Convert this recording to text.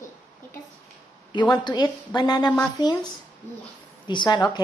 Because You want to eat banana muffins? Yes. This one, okay.